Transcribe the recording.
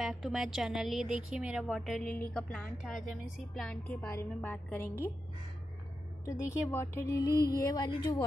Back to my channel. ये देखिए मेरा वाटर लिली का प्लांट है। आज हम इसी प्लांट के बारे में बात करेंगे। तो देखिए वाटर लिली, ये वाली जो।